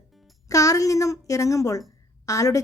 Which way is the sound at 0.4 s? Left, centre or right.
Left.